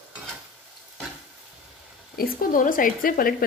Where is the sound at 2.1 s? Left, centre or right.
Left.